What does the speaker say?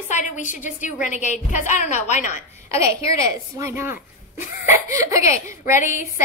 Decided we should just do Renegade because I don't know, why not? Okay, here it is. Why not? Okay, ready, set.